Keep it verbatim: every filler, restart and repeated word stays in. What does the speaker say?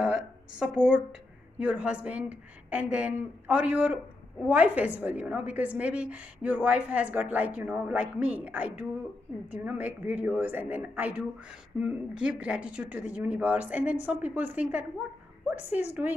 Support your husband and then or your wife as well, you know, because maybe your wife has got like, you know, like me, I do, you know, make videos and then I do mm, give gratitude to the universe, and then some people think that what what she's doing.